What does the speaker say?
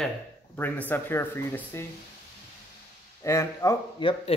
Bring this up here for you to see. And, oh, yep.